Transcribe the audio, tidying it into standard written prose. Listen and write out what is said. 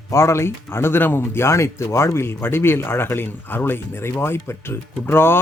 பாடலை அனுதினமும் தியானித்து வாழ்வில் வடிவேல் அழகலின் அருளை நிறைவாய் பெற்று குன்றா.